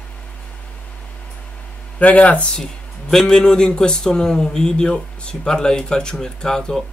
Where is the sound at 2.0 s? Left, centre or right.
Left.